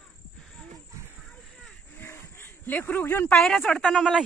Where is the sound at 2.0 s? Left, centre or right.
Left.